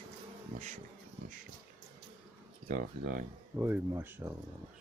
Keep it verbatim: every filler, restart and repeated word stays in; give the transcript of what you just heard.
Maşallah, maşallah. Bir daha, bir daha. Oy maşallah.